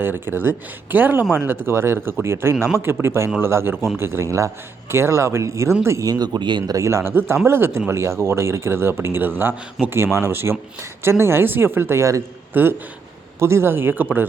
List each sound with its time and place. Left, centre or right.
0.0 s a man's voice: right
6.1 s speech: right
6.7 s speech: right
7.0 s a man's voice: right
12.5 s a man's voice: right